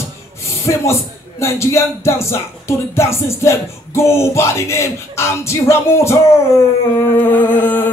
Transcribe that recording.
Famous Nigerian dancer to the dancing step, go by the name Auntie Ramota.